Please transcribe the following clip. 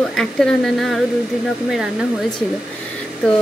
একটা রান্না না, আরও 2-3 রকমের রান্না হয়েছিল। তো।